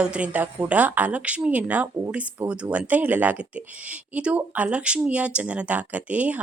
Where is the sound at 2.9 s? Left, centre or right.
Right.